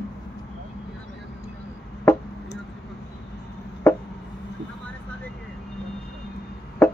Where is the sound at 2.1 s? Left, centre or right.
Centre.